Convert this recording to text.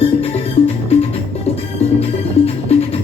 (no speech)